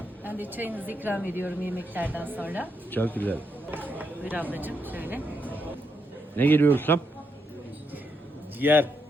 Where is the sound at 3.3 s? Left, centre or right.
Right.